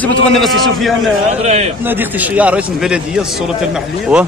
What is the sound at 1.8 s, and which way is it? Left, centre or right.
A man's voice, centre.